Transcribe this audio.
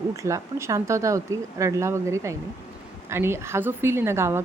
उठला, पण शांतता होती, रडला वगैरे काही नाही. आणि हा जो फील आहे ना गावा.